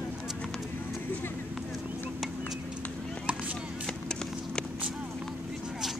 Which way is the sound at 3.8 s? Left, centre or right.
Centre.